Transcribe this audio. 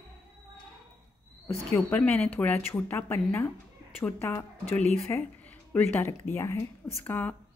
उसके ऊपर मैंने थोड़ा छोटा पन्ना, छोटा जो लीफ है उल्टा रख दिया है। उसका।